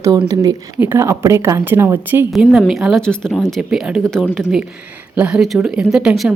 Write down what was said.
ఉంటుంది. ఇక అప్పుడే కాంచన వచ్చి ఏందమ్మి అలా చూస్తున్నావు అని చెప్పి అడుగుతూ ఉంటుంది. లహరి చూడు ఎంత టెన్షన్.